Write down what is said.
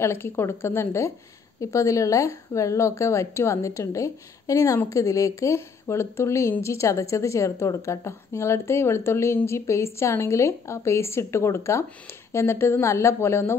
ഇളക്കി കൊടുക്കുന്നുണ്ട്. ഇപ്പോൾ ഇതിലുള്ള വെള്ളമൊക്കെ വറ്റി വന്നിട്ടുണ്ട്. ഇനി നമുക്കിതിലേക്ക് വെളുത്തുള്ളി ഇഞ്ചി ചതച്ചത് ചേർത്ത് കൊടുക്കാം കേട്ടോ. നിങ്ങളടുത്ത് വെളുത്തുള്ളി ഇഞ്ചി പേസ്റ്റ് ആണെങ്കിൽ ആ പേസ്റ്റ് ഇട്ട് കൊടുക്കാം. എന്നിട്ടിത് നല്ല പോലെ ഒന്ന്